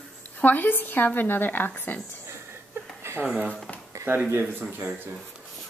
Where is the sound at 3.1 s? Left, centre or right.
Right.